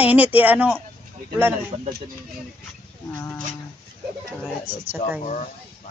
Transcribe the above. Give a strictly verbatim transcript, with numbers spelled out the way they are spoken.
Init eh, ano, wala na. Ibandad dyan yung init. Ah, alright, so tsaka yun.